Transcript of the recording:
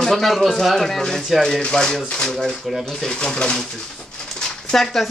Zona Rosa, en Florencia, ahí hay varios lugares coreanos y ahí compramos eso. Exacto.